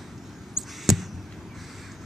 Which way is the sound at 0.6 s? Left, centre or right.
Centre.